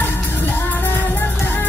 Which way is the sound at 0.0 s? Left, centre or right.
Left.